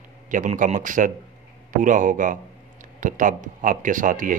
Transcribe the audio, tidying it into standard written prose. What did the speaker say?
जब उनका मकसद पूरा होगा तो तब आपके साथ यही।